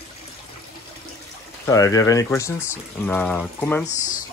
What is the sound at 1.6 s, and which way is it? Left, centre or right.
Speech, centre.